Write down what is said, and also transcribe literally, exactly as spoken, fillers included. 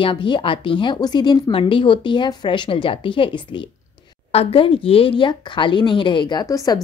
भी आती हैं, उसी दिन मंडी होती है, फ्रेश मिल जाती है। इसलिए अगर ये एरिया खाली नहीं रहेगा तो सब्जियां।